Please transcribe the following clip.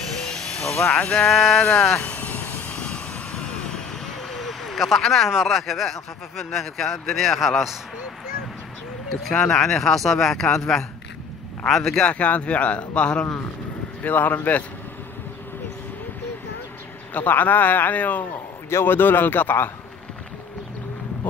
وبعدين قطعناه مرة كذا نخفف منه، كانت الدنيا خلاص، كان يعني خاصة به، كانت به عذقة، كانت في ظهر بيت، قطعناها يعني وجودوا له القطعة.